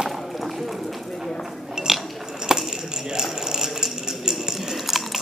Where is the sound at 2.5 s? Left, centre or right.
Right.